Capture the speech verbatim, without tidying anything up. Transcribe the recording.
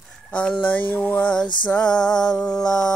alaihi wasallam.